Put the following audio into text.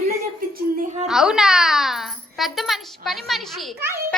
చెప్పించింది. అవునా? పెద్ద మనిషి, పని మనిషి.